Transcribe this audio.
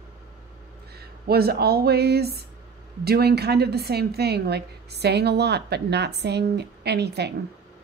Was always doing kind of the same thing, like saying a lot, but not saying anything.